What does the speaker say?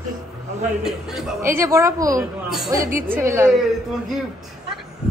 এই যে বড় আপু, ওই যে দিচ্ছে বেলাল। তোমার গিফট।